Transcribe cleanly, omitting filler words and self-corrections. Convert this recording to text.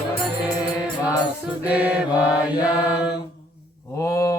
Vasudevaya. Om.